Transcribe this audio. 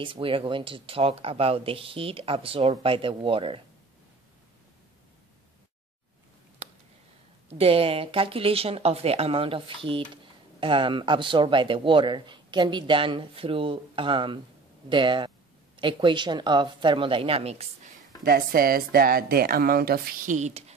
We are going to talk about the heat absorbed by the water. The calculation of the amount of heat absorbed by the water can be done through the equation of thermodynamics that says that the amount of heat